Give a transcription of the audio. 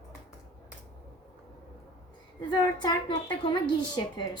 Wordart.com'a giriş yapıyoruz.